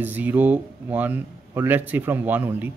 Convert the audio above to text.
0, 1, or let's say from 1 only.